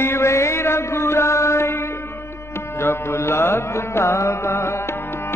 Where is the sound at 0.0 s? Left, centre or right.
Left.